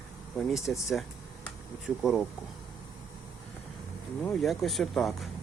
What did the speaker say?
Помістяться у цю коробку. Ну, якось отак.